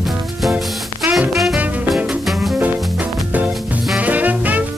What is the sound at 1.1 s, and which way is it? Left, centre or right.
Music, centre.